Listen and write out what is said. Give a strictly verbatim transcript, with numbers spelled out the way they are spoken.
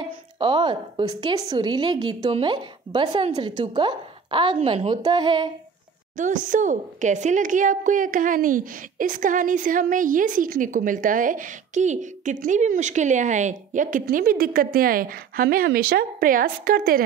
और उसके सुरीले गीतों में बसंत ऋतु का आगमन होता है। दोस्तों, कैसी लगी आपको यह कहानी? इस कहानी से हमें ये सीखने को मिलता है कि कितनी भी मुश्किलें आएँ या कितनी भी दिक्कतें आएँ, हमें हमेशा प्रयास करते रहना।